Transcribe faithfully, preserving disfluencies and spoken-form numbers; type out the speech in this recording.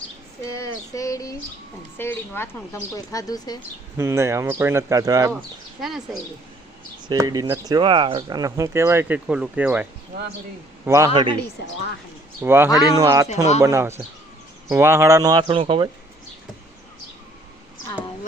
શેરડી, શેરડીનું આથણું તમે કોઈ ખાધું છે? નહીં, અમે કોઈ નથી ખાધું આ. છે ને શેરડી? શેરડી નથી હો આ. અને શું કહેવાય કે ખોલું કહેવાય? વાહડી. વાહડી છે, વાહડી. વાહડીનું આથણું બનાવશે. વાહડાનું આથણું ખવાય? આ.